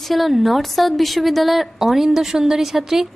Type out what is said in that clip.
ছিল north south বিশ্ববিদ্যালয়ের অনিন্দ্য সুন্দরী ছাত্রী।